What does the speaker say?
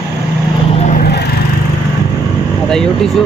आता यो टिश्यू.